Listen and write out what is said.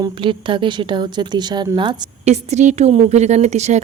Complete থাকে সেটা হচ্ছে তিশার নাচ। স্ত্রী 2 মুভির গানে তিশা।